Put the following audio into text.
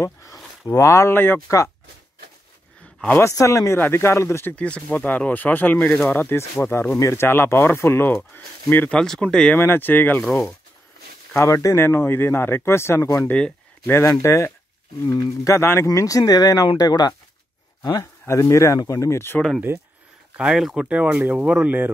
వాళ్ళ యొక్క అవస్థల్ని మీరు అధికారుల దృష్టికి తీసుకుపోతారు, సోషల్ మీడియా ద్వారా తీసుకుపోతారు. మీరు చాలా పవర్ఫుల్, మీరు తలుచుకుంటే ఏమైనా చేయగలరు. కాబట్టి నేను ఇది నా రిక్వెస్ట్ అనుకోండి, లేదంటే ఇంకా దానికి మించింది ఏదైనా ఉంటే కూడా అది మీరే అనుకోండి. మీరు చూడండి, కాయలు కొట్టేవాళ్ళు ఎవ్వరూ లేరు.